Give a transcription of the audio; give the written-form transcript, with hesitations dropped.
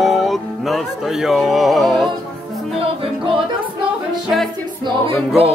Настает. С Новым годом, с новым счастьем, с Новым годом.